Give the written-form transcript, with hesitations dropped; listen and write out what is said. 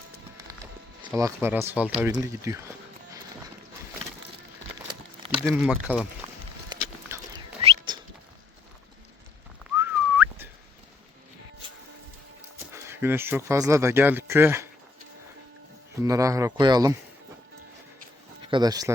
Salaklar asfalta bindi gidiyor. Gidin bakalım. Güneş çok fazla da geldik köye. Bunları ahıra koyalım. Arkadaşlar.